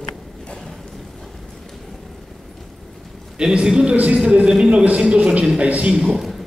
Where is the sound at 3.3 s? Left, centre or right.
Centre.